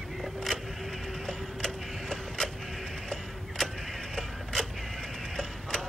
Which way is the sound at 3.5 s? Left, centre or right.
Centre.